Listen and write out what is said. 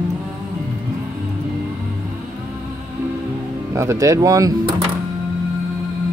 Another dead one.